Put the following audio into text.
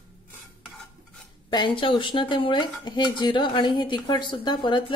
पॅनच्या उष्णतेमुळे हे जिरं आणि हे तिखट सुद्धा परतलं.